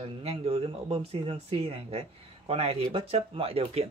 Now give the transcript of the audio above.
Nhanh đối với mẫu bơm xi dương xi này đấy. Con này thì bất chấp mọi điều kiện.